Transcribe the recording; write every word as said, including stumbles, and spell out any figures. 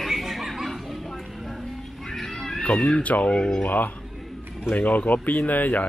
咁就嚇，另外嗰邊咧又係。